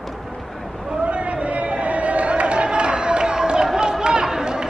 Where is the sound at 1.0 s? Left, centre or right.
Right; by 3.7 s centre.